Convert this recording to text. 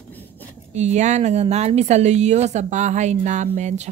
Iyan, naa mi sa luyo sa bahay namin.